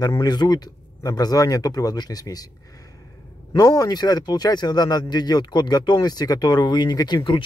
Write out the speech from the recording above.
Нормализует образование топливо-воздушной смеси. Но не всегда это получается. Иногда надо делать код готовности, который вы никаким